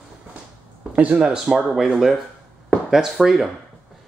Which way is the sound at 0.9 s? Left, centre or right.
Right.